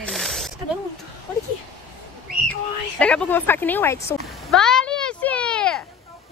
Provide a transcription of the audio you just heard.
Tá dando muito. Olha aqui. Daqui a pouco eu vou ficar que nem o Edson. Vai, Alice!